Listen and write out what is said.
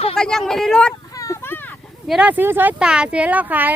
ก็ยังไม่ได้ลด เดี๋ยวเราซื้อซอยตาเสียแล้วขาย